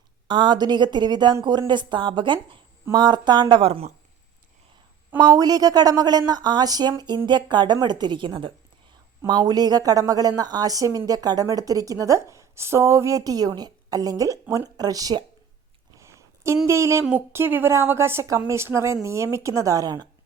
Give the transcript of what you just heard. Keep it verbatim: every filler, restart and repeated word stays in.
ആധുനിക തിരുവിതാംകൂറിന്റെ സ്ഥാപകൻ മാർത്താണ്ഡവർമ്മ. മൗലിക കടമകളെന്ന ആശയം ഇന്ത്യ കടമെടുത്തിരിക്കുന്നത്? മൗലിക കടമകളെന്ന ആശയം ഇന്ത്യ കടമെടുത്തിരിക്കുന്നത് സോവിയറ്റ് യൂണിയൻ അല്ലെങ്കിൽ മുൻ റഷ്യ. ഇന്ത്യയിലെ മുഖ്യ വിവരാവകാശ കമ്മീഷണറെ നിയമിക്കുന്നതാരാണ്?